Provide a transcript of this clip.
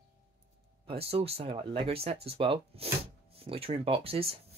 But it's also like Lego sets as well, which are in boxes.